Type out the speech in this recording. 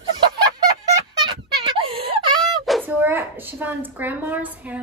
So we're at Siobhan's grandma's house.